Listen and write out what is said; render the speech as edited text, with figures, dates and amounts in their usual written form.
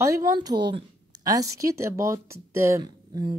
I want to ask it about the